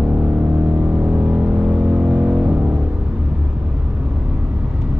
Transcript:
(no speech)